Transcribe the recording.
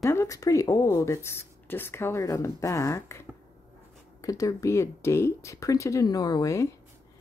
That looks pretty old. It's discolored on the back. Could there be a date? Printed in Norway.